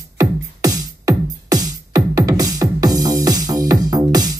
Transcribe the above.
(no speech)